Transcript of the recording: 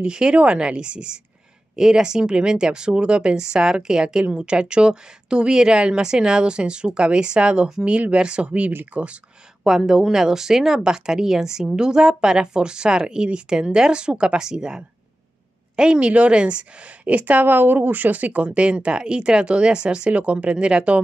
Ligero análisis. Era simplemente absurdo pensar que aquel muchacho tuviera almacenados en su cabeza 2000 versos bíblicos, cuando una docena bastarían sin duda para forzar y distender su capacidad. Amy Lawrence estaba orgullosa y contenta y trató de hacérselo comprender a Tom.